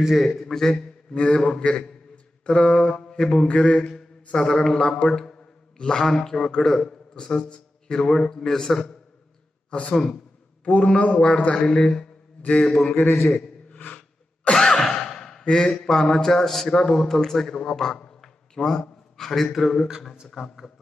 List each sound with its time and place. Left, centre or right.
0.0 s a man's voice: centre
3.4 s speech: left
9.7 s a man's voice: left
12.4 s mantra: left
12.6 s a man's voice: centre
13.7 s a sound: left
14.5 s speech: centre